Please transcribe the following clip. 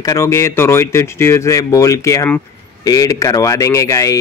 करोगे तो रोहित स्टूडियो से बोल के हम ऐड करवा देंगे गाइस।